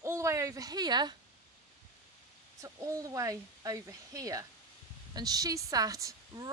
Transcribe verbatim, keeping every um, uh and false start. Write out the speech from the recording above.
All the way over here to all the way over here. And she sat